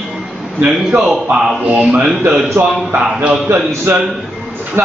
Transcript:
能够把我们的桩打得更深。那。